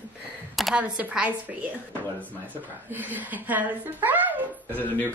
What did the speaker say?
I have a surprise for you. What is my surprise? I have a surprise. Is it a new